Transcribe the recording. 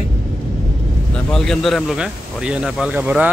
नेपाल के अंदर हम लोग हैं और ये नेपाल का बड़ा।